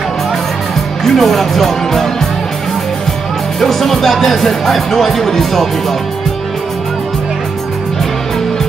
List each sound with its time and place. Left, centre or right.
1.0 s speech: centre
3.6 s speech: centre